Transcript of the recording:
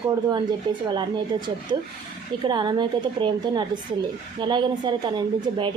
కూడదు అని చెప్పేసి వాళ్ళ అన్నయ్యతో చెప్తూ ఇక్కడ అనామికైతే ప్రేమతో నటిస్తుంది. ఎలాగైనా సరే తన ఇంటి నుంచి బయట.